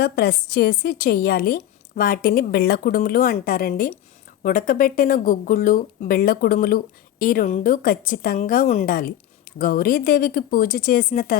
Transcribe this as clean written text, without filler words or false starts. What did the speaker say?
Press చేసి చెయ్యాలి. వాటిని బిళ్ళ కుడుములు అంటారండి. ఉడకబెట్టిన గుగ్గుళ్ళు, బిళ్ళ కుడుములు ఈ రెండు ఖచ్చితంగా ఉండాలి. గౌరీదేవికి పూజ చేసిన.